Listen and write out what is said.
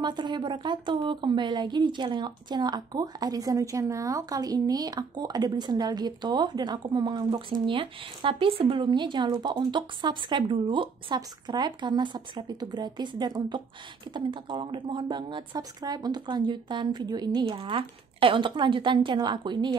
Warahmatullahi wabarakatuh. Kembali lagi di channel aku, Arizano Channel. Kali ini aku ada beli sendal gitu dan aku mau mengunboxingnya. Tapi sebelumnya jangan lupa untuk subscribe dulu. Subscribe karena subscribe itu gratis, dan untuk kita minta tolong dan mohon banget subscribe untuk kelanjutan video ini ya. Untuk kelanjutan channel aku ini ya.